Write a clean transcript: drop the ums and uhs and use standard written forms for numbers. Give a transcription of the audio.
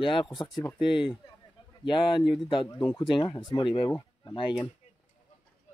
Ia kosakchipakde ia niode dongkujaenga, na·simang re·baebo man·aigen.